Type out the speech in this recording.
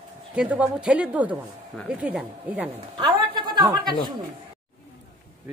কিন্তু বাবু ছেলের দোষ দেবো না, এ কি জানে, এই জানে না। আরো একটা কথা আমার কাছে শুনুন।